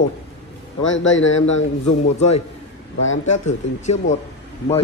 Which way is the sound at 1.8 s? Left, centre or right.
Left.